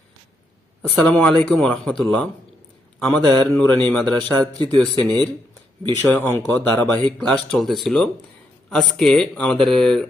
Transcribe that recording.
আসসালামু আলাইকুম রহমতুল্লাহ। আমাদের নুরানি মাদ্রাসার তৃতীয় শ্রেণীর বিষয় অঙ্ক ধারাবাহিক ক্লাস চলতেছিল। আজকে আমাদের